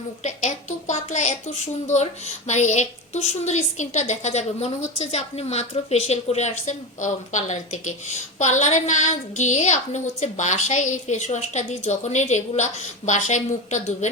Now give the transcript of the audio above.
মুখটা এত পাতলা, এত সুন্দর, মানে এত সুন্দর স্কিনটা দেখা যাবে, মনে হচ্ছে যে আপনি মাত্র ফেসিয়াল করে আসছেন পার্লার থেকে। পার্লারে না গিয়ে আপনি হচ্ছে বাসায় এই ফেস ওয়াশটা দিয়ে যখনই রেগুলার বাসায় মুখটা ধুবেন।